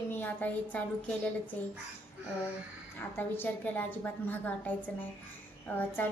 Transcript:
मी आता हे चालू केलेलंच आहे. आता विचार केला, अजिबात मागं हटायचं नाही. चालू.